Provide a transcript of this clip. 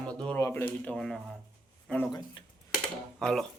આમાં દોરો આપણે વીંટવાનો. હા, મોનોકાઇટ. હાલો.